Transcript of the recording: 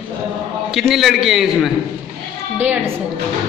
कितनी लड़कियां हैं इसमें? 150।